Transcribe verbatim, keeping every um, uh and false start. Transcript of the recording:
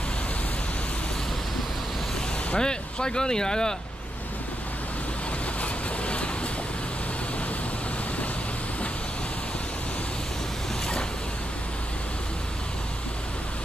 哎，帅哥你来了。